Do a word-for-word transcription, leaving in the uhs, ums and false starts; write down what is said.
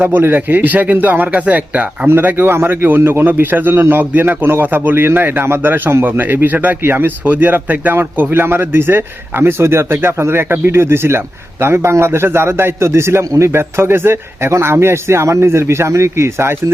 বলে রাখি, বিষয় কিন্তু আমার কাছে একটা, আপনারা কেউ আমার কি অন্য কোনো বিষয়ের জন্য নক দিয়ে না, কোনো কথা বলিয়ে না, এটা আমার দ্বারা সম্ভব না। এই বিষয়টা কি আমি সৌদি আরব থাকতে আমার কফিল আমারে দিছে, আমি সৌদি আরব থাকতে আপনাদের একটা ভিডিও দিছিলাম। তো আমি বাংলাদেশে যারা দায়িত্ব দিছিলাম উনি ব্যর্থ গেছে। এখন আমি আসছি আমার নিজের বিষয়, আমি কি চাইছি।